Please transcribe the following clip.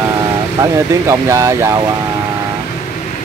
Tiến công ra vào.